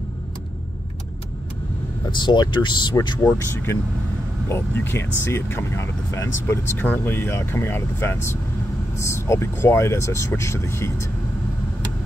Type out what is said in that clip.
That selector switch works. You can, well, you can't see it coming out of the vents, but it's currently coming out of the vents. I'll be quiet as I switch to the heat.